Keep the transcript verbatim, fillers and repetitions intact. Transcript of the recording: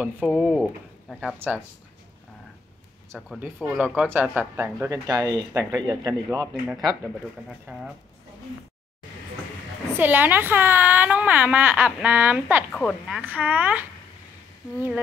ขนฟูนะครับจาก จากขนที่ฟูเราก็จะตัดแต่งด้วยกรรไกรแต่งละเอียดกันอีกรอบนึงนะครับเดี๋ยวมาดูกันนะครับ เสร็จแล้วนะคะน้องหมามาอาบน้ำตัดขนนะคะ นี่เลย